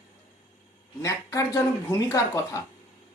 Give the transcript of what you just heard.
ন্যাক্কারজনক ভূমিকার কথা।